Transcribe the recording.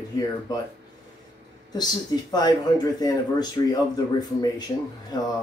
Here, but this is the 500th anniversary of the Reformation.